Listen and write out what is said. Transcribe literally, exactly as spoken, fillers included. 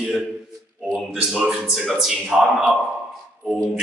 Und das läuft in circa zehn Tagen ab. Und